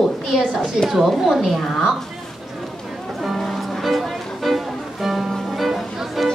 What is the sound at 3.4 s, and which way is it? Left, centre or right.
Music, centre.